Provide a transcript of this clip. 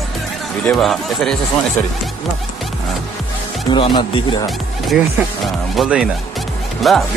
Video भयो यसरी यसरी यसरी। तिम्रो अनुहार देखिरह, बोल्दैन ल।